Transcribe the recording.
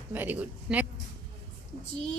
Very good. Next. G.